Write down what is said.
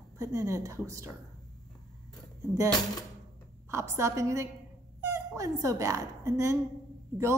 Putting it in a toaster. And then pops up and you think, it wasn't so bad. And then you go